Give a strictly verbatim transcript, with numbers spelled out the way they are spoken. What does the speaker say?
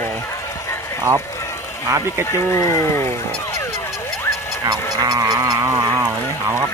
ครับ หมาปิกาจู เอาเอาเอาเอาเอาเอาครับ